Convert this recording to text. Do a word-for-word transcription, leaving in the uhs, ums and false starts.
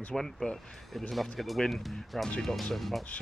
Went, but it was enough to get the win. Round two, not so much.